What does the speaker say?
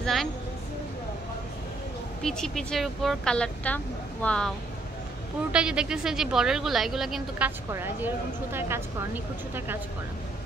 Design, peachy পিচের উপর কালারটা, ওয়াও। পুরোটাই যে দেখতেছেন যে বর্ডারগুলো, এগুলো কিন্তু কাজ করা, যে এরকম সুতায় কাজ করা, নিখুঁত সুতায় কাজ করা।